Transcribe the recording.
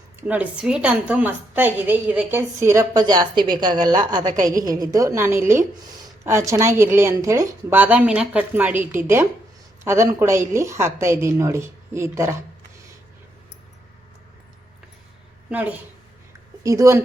ನೋಡಿ, ಸ್ವೀಟ್ ಅಂತೂ ಮಸ್ತಾಗಿದೆ. ಇದಕ್ಕೆ ಸಿರಪ್ ಜಾಸ್ತಿ ಬೇಕಾಗಲ್ಲ, ಅದಕ್ಕಾಗಿ ಹೇಳಿದ್ದು. ನಾನಿಲ್ಲಿ ಚೆನ್ನಾಗಿರಲಿ ಅಂಥೇಳಿ ಬಾದಾಮಿನ ಕಟ್ ಮಾಡಿ ಇಟ್ಟಿದ್ದೆ, ಅದನ್ನು ಕೂಡ ಇಲ್ಲಿ ಹಾಕ್ತಾಯಿದ್ದೀನಿ ನೋಡಿ, ಈ ಥರ. ನೋಡಿ, ಇದು.